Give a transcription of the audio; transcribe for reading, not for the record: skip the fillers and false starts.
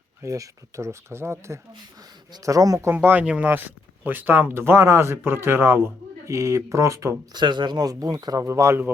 А я що тут розказати? В старому комбайні в нас ось там два рази протирало. І просто все зерно з бункера вивалювало.